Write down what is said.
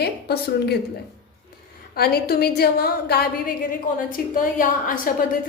पसरून घेतलं आहे. आणि तुम्ही जेव्हा गावी वगैरे कोणाची तर या अशा पद्धतीने.